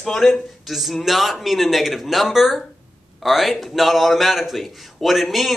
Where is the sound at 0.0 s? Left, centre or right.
Centre.